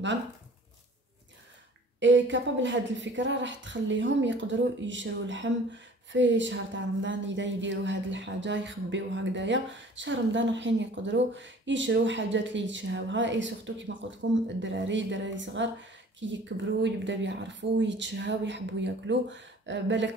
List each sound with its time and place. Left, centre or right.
2.0 s a woman's voice: right